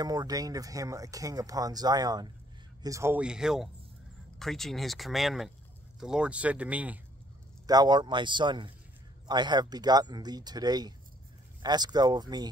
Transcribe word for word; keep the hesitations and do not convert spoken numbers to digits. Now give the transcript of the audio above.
Ordained of him a king upon Zion, his holy hill, preaching his commandment. The Lord said to me, Thou art my son, I have begotten thee today. Ask thou of me,